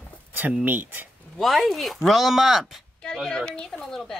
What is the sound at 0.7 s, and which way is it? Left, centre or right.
Speech, right.